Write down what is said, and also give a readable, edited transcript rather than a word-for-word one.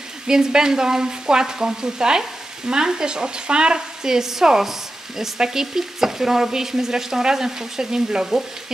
Więc będą wkładką tutaj. Mam też otwarty sos z takiej pizzy, którą robiliśmy zresztą razem w poprzednim vlogu.